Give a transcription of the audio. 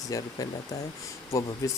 हज़ार रुपये लाता है। वह भविष्य।